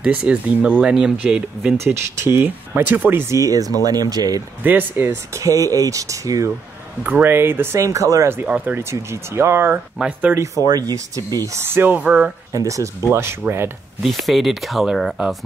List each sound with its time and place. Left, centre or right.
0.1 s speech: centre
1.9 s speech: right
3.3 s speech: right
4.6 s speech: right
5.3 s speech: right
7.0 s speech: right
7.8 s speech: right
8.5 s speech: centre
8.9 s speech: right
9.7 s speech: centre
10.6 s speech: right
11.5 s speech: right
12.5 s speech: right
14.0 s speech: centre